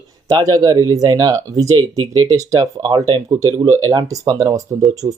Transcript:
తాజాగా రిలీజ్ అయిన Vijay the greatest of all టైమ్కు తెలుగులో ఎలాంటి స్పందన వస్తుందో.